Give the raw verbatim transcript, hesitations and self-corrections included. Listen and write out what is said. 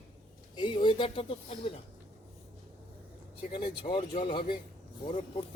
এই ওয়েদারটা তো থাকবে না, সেখানে ঝড় জল হবে, বরফ পড়তে।